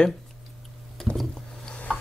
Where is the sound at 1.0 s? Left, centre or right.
Centre.